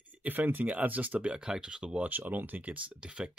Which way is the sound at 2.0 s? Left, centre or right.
Right.